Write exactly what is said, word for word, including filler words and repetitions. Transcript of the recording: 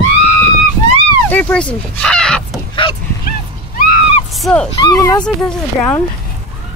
Third person. So you can also go to the ground.